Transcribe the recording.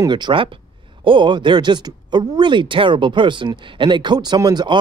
Trap, or they're just a really terrible person and they coat someone's arm.